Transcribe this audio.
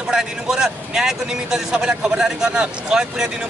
बढाइदिनु भयो र न्यायको निमित्त चाहिँ सबैलाई खबरदारी गर्न सहयोग पुर्याइदिनु।